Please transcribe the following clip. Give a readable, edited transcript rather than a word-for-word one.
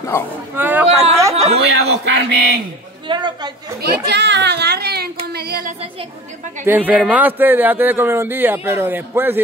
No. Voy a buscar bien. Bichas, agarren con medida la salsa de curtido para que te enfermaste, dejaste de comer un día, pero después sí.